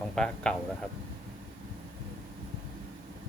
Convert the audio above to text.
ของพระเก่านะครับ